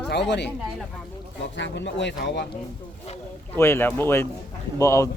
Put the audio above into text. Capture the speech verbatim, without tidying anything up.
เสาบ่นี่ บอกสร้างเพิ่นมาอวยเสาบ่ อวยแล้วบ่อวยบ่เอา